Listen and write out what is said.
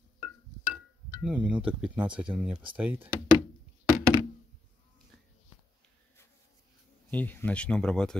Ну, минуток 15 он у меня постоит. И начну обрабатывать.